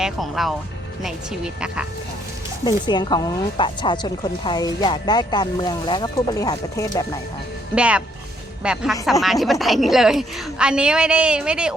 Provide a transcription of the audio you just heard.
ของเราในชีวิตนะคะ หนึ่งเสียงของประชาชนคนไทยอยากได้การเมืองและก็ผู้บริหารประเทศแบบไหนคะ แบบพรรคสัมมาธิปไตยนี้เลย อันนี้ไม่ได้